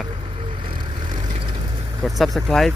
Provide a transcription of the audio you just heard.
กด Subscribe.